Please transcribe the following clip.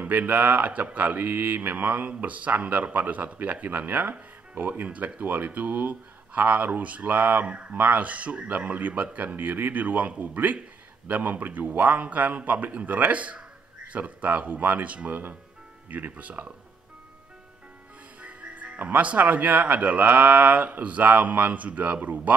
Benda acap kali memang bersandar pada satu keyakinannya bahwa intelektual itu haruslah masuk dan melibatkan diri di ruang publik dan memperjuangkan public interest serta humanisme universal. Masalahnya adalah zaman sudah berubah.